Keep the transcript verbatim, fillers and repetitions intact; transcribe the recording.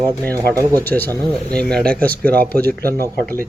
తర్వాత నేను హోటల్కి వచ్చేసాను. నేను మెడాకా స్క్వేర్ ఆపోజిట్లో నాకు హోటల్.